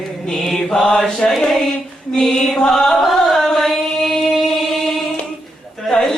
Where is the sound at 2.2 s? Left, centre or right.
Centre.